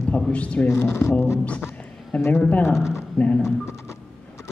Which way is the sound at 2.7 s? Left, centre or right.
Centre.